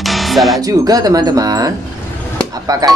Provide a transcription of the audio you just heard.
Salah juga teman-teman. Apakah